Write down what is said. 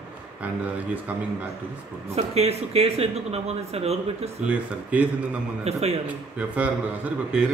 And he is coming back to the school. Sir, case ఎందుకు నమోదు sir? ఎవరు పెట్టారు? లేదు సార్, కేసు ఎందుకు నమోదు? ఎఫ్ఐఆర్. ఎఫ్ఐఆర్ కూడా కాదు సార్, ఇప్పుడు పేరెంట్స్.